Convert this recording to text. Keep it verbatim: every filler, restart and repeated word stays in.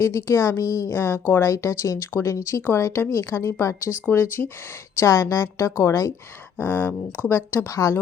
এদিকে আমি কড়াইটা চেঞ্জ করে নিচ্ছি। কড়াইটা আমি এখানেই পারচেস করেছি, চায়না একটা কড়াই, খুব একটা ভালো।